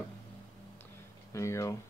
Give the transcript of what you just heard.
There you go.